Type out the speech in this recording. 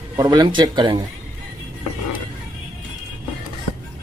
Problem check करेंगे।